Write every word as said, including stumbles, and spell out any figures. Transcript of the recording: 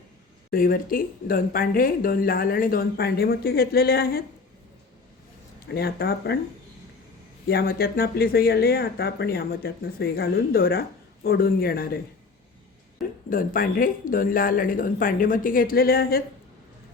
सुईवरती दोन पांढरे, दोन लाल आणि दोन पांढरे मोती घेतलेले आहेत. आणि आता आपण या मोत्यातनं आपली सुई आली आहे. आता आपण या मोत्यातनं सुई घालून दोरा ओढून घेणार आहे. दोन पांढरे, दोन लाल आणि दोन पांढरे मोती घेतलेले आहेत.